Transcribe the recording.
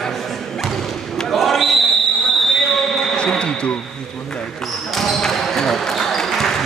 Sentito, mi tu andato. No.